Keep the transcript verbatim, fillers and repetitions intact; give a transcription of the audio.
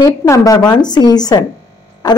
Tip number one, season.